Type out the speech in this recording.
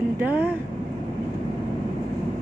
Ganda.